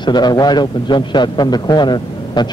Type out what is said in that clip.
A wide open jump shot from the corner.